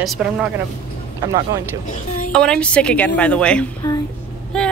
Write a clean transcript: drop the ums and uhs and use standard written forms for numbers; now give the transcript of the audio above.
But I'm not going to. Oh, and I'm sick again, by the way.